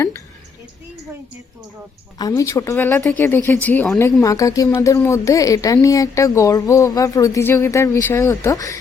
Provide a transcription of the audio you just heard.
আমি ছোটবেলা থেকে দেখেছি অনেক মা কাকিমাদের মধ্যে এটা নিয়ে একটা গর্ব বা প্রতিযোগিতার বিষয় হতো।